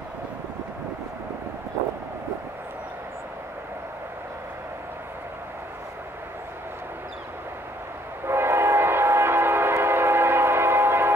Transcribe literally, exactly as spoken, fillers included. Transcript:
(no speech)